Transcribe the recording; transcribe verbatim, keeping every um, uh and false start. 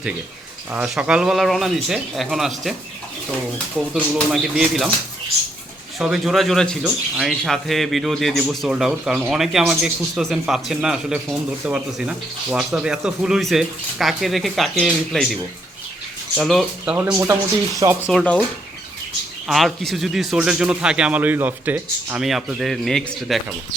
থেকে। আর সকালবেলা রওনা দিছে, এখন আসছে। তো কবুতরগুলো ওনাকে দিয়ে দিলাম, সবে জোড়া জোড়া ছিল। আমি সাথে ভিডিও দিয়ে দিব সোল্ড আউট, কারণ অনেকে আমাকে খুঁজতেছেন, পাচ্ছেন না, আসলে ফোন ধরতে পারতেছি না। হোয়াটসঅ্যাপে এত ফুল হয়েছে, কাকে রেখে কাকে রিপ্লাই দিব। তাহলে তাহলে মোটামুটি সব সোল্ড আউট। আর কিছু যদি সোল্ডের জন্য থাকে আমার ওই লফটে, আমি আপনাদের নেক্সট দেখাবো।